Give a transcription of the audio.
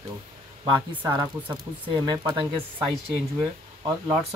हो। बाकी सारा कुछ सब कुछ सेम है, पतंग के साइज चेंज हुए और लॉट्स।